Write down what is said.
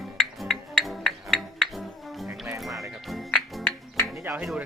แข็งแรงมากเลยครับ อันนี้จะเอาให้ดูนะ